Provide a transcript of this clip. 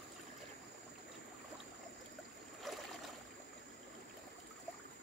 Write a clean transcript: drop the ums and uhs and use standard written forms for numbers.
(no speech)